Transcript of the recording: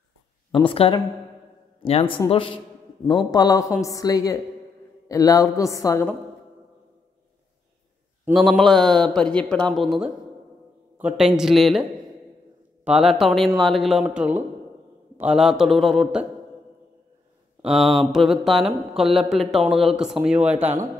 നമസ്കാരം, ഞാൻ സന്തോഷ്. ന്യൂ പാലാ ഹോംസിലേക്ക് എല്ലാവർക്കും സ്വാഗതം. ഇന്ന് നമ്മൾ പരിചയപ്പെടാൻ പോകുന്നത് കോട്ടയം ജില്ലയിൽ പാലാ ടൗണിൽ നിന്ന് 4 കിലോമീറ്റർ ഉള്ളൂ. പാലാ തൊടുപുഴ റൂട്ട്, പ്രവിത്താനം കൊല്ലപ്പള്ളി ടൗണുകൾക്ക് സമീപമായിട്ടാണ്.